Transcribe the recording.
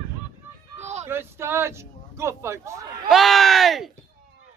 Good Sturge. Good folks. Hey!